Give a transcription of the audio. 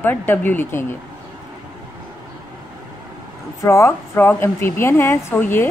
पर W लिखेंगे। Frog amphibian है, सो ये